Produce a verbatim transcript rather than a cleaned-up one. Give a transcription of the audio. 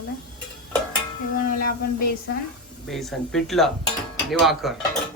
हे बनवलं आपण बेसन. बेसन पिठलं आणि वाकर.